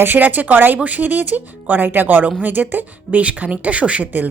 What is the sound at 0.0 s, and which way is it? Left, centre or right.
Speech, right.